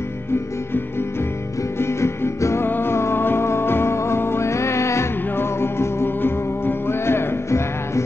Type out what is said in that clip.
Going nowhere fast.